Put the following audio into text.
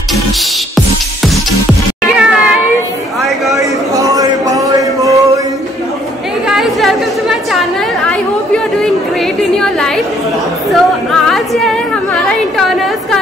Hi guys, bye bye bye. Hey guys, welcome to my channel. I hope you are doing great in your life. So आज है हमारा internals का।